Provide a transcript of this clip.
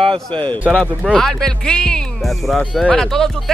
I said. Shout out to bro. Albert King. That's what I said. Para todos ustedes.